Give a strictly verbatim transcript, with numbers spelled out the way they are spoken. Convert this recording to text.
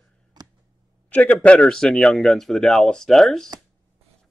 Jacob Pettersson, Young Guns for the Dallas Stars.